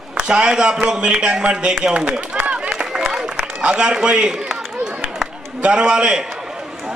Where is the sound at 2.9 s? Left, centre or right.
Centre.